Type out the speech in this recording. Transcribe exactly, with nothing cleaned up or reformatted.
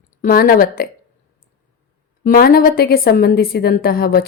ಮಾನವತೆ. ಮಾನವತೆಗೆ ಸಂಬಂಧಿಸಿದಂತಹ.